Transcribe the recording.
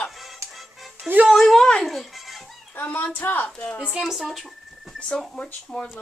You're the only one! I'm on top, though. This game is so much more.